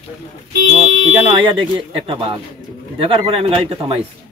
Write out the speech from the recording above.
তো এখানে আইয়া দেখি একটা বাঘ, দেখার পরে আমি গাড়িটা থামাইছি।